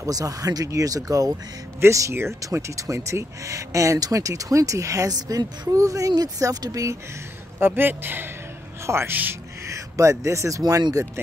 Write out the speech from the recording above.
Was 100 years ago this year, 2020, and 2020 has been proving itself to be a bit harsh, but this is one good thing.